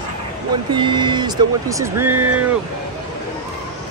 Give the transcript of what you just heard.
One Piece! The One Piece is real!